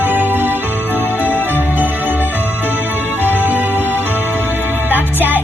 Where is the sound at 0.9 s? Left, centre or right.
Left.